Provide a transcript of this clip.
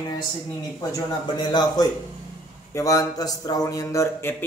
એસિડની નિપજોના બનેલા હોય એવા અંતઃસ્ત્રાવોની અંદર.